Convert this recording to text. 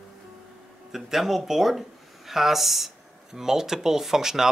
The demo board has multiple functionalities.